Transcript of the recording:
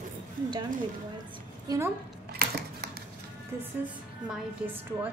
I'm done with watch. You know, this is my wristwatch.